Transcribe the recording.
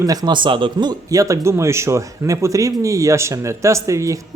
Насадок. Ну, я так думаю, що не потрібні, я ще не тестив їх.